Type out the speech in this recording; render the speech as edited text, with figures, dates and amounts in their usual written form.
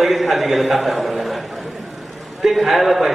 लगेच खाली गेलं ताटावर, ते खायला पाहिजे.